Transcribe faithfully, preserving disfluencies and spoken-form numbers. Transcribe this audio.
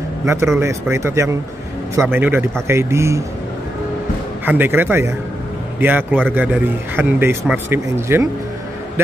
Naturally aspirated yang selama ini udah dipakai di Hyundai Creta ya. Dia keluarga dari Hyundai Smartstream Engine.